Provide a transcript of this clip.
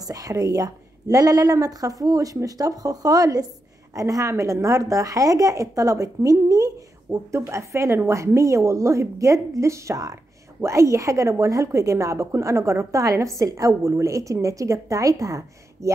سحرية؟ لا لا لا لا، ما تخافوش، مش طبخة خالص. أنا هعمل النهاردة حاجة اتطلبت مني وبتبقى فعلا وهمية والله بجد للشعر. واي حاجة أنا بقولها لكم يا جماعة بكون أنا جربتها على نفسي الأول ولقيت النتيجة بتاعتها.